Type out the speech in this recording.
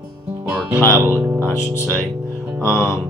Or title it, I should say.